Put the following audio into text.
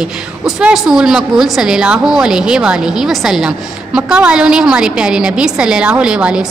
उस्वा रसूल मकबूल सल्लल्लाहु अलैहि वसल्लम। मक्का वालों ने हमारे प्यारे नबी सल्लल्लाहु अलैहि।